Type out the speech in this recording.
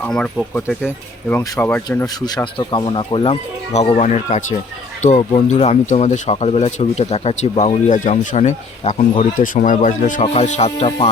আমার পক্ষ থেকে এবং সবার জন্য সুস্বাস্থ্য কামনা করলাম ভগবানের কাছে। তো বন্ধুরা, আমি তোমাদের সকালবেলা ছবিটা দেখাচ্ছি বাউরিয়া জংশনে। এখন ঘড়িতে সময় বাজলো সকাল 7:05।